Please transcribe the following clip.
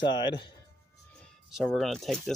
Side. So we're going to take this.